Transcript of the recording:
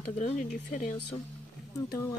Grande diferença. Então eu